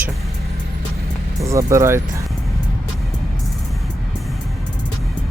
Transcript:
Забирайте.